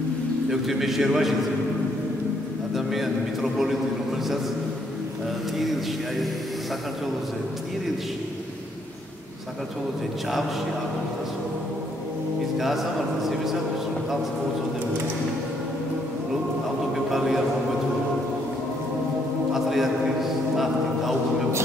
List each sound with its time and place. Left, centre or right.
0.5 s a man's voice: centre
2.7 s a man's voice: centre
5.6 s a man's voice: centre
12.5 s a man's voice: centre
16.9 s speech: centre
19.5 s a sound: centre